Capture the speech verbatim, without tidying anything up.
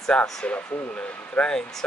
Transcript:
S A S, la fune di Traenza.